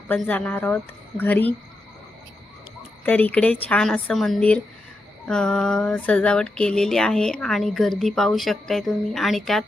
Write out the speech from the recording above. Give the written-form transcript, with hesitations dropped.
आपण जाणार आहोत घरी. तर इकडे छान असं मंदिर सजावट केलेली आहे आणि गर्दी पाहू शकताय तुम्ही. आणि त्यात.